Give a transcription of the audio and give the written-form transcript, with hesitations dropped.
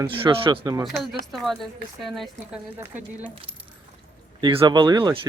Що з ними? Сейчас доставали, с ДСНСниками заходили. Їх завалило чи?